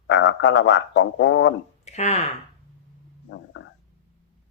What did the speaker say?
ฆราวาสสองคน ค่ะ